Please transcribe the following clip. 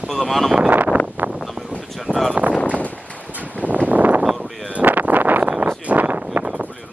அற்புதமான மனிதர் நம்மை விட்டு சென்றாலும் அவருடைய சில விஷயங்கள் எங்களுக்குள்.